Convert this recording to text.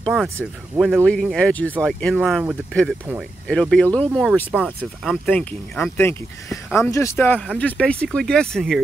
Responsive when the leading edge is like in line with the pivot point. It'll be a little more responsive. I'm thinking. I'm just basically guessing here.